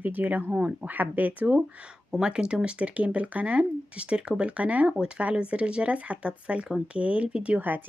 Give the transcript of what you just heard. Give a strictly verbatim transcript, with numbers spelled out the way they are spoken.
الفيديو لهون وحبيتوه وما كنتم مشتركين بالقناة، تشتركوا بالقناة وتفعلوا زر الجرس حتى تصلكم كل فيديوهاتي.